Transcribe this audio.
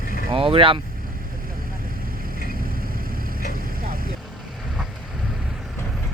อ๋อบุรีรัมย์